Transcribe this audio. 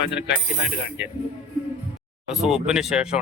കഴിക്കുന്നതായിട്ട് കാണിക്കാം. സൂപ്പിന് ശേഷം.